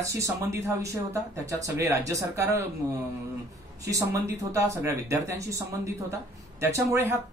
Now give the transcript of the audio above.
संबंधित हा विषय होता, त्याच्यात सगळे राज्य सरकार शी संबंधित होता, सगळ्या विद्यार्थ्यांशी संबंधित होता. त्याच्यामुळे हा.